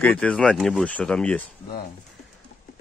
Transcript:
Ты знать не будешь, что там есть. Да.